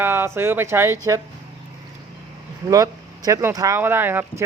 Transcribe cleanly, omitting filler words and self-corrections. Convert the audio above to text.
ซื้อไปใช้เช็ด รถเช็ดรองเท้าก็ได้ครับเช็ด